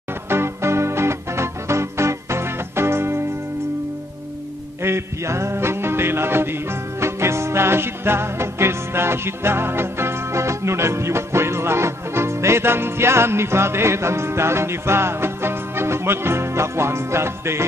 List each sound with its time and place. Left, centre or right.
0.3 s music: right
4.8 s music: right